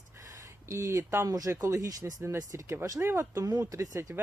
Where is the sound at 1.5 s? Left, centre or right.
Right.